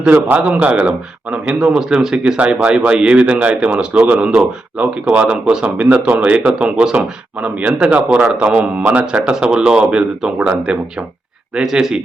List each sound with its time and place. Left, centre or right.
0.0 s a man's voice: centre